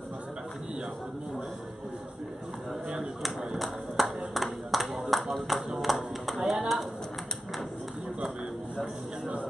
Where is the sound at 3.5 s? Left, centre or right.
Centre.